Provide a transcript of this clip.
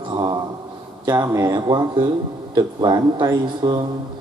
Thọ, cha mẹ quá khứ trực vãng Tây Phương.